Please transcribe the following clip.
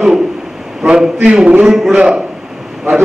ప్రతి ఊరు కూడా అటు.